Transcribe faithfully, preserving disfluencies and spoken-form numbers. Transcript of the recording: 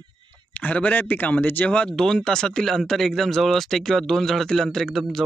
हरभरा पिकामध्ये जेव्हा दोन तासातील अंतर एकदम जवळ असते किंवा दोन झाडातील अंतर एकदम जवळ.